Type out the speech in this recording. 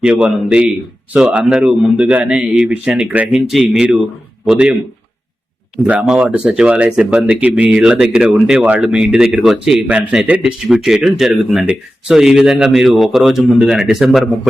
ఇవ్వనుంది. So అందరూ ముందుగానే ఈ విషయాన్ని గ్రహించి మీరు ఉదయం గ్రామ వార్డు సచివాలయ సిబ్బందికి మీ ఇళ్ల దగ్గర ఉంటే వాళ్ళు మీ ఇంటి దగ్గరకు వచ్చి పెన్షన్ అయితే డిస్ట్రిబ్యూట్ చేయడం జరుగుతుందండి. సో ఈ విధంగా మీరు ఒక రోజు ముందుగానే డిసెంబర్ 30.